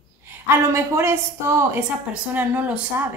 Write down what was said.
A lo mejor esto esa persona no lo sabe.